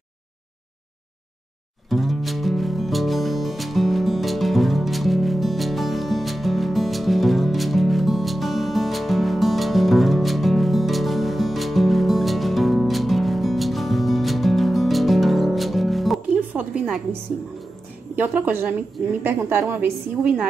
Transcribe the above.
Um pouquinho só de vinagre em cima. E outra coisa, já me perguntaram uma vez se o vinagre